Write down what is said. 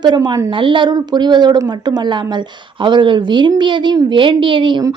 பெருமான் நல்லருள் புரிவதோடு மட்டுமல்லாமல் அவர்கள் விரும்பியதையும் வேண்டியதையும்.